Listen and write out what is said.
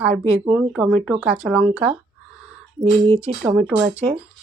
আর বেগুন, টমেটো, কাঁচা লঙ্কা নিয়ে নিয়েছি, টমেটো আছে।